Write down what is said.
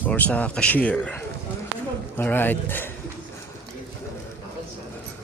Or sa cashier. Alright.